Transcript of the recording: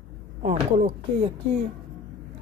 Ó, coloquei aqui.